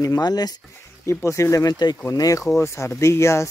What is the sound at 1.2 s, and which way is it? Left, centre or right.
Speech, left.